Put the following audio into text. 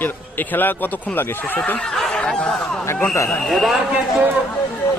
এ খেলা কতক্ষণ লাগে শেষ হতে? 1 ঘন্টা। এবার কিন্তু।